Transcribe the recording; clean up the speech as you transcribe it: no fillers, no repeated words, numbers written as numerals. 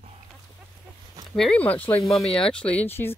Very much like Mummy, actually, and she's